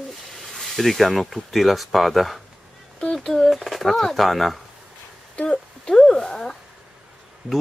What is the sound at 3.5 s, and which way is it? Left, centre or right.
Speech, centre.